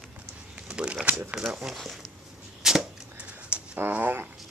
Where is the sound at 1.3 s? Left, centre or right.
Centre.